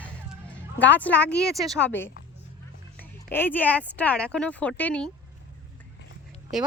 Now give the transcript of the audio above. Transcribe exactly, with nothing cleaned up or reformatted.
গাছ লাগিয়েছে সবে। এই যে অ্যাস্টার এখনো ফোটেনি। এবার।